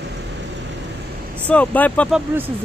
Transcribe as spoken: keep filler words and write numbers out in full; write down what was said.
So by Papa Bruce is.